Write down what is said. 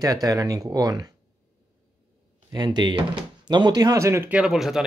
Mitä täällä niinku on? En tiedä. No mut ihan se nyt kelvolliselta.